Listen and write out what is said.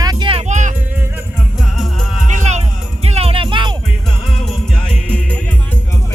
าแก้บ่ กินเหล้า กินเหล้าแล้วเมา ไปหาวงใหญ่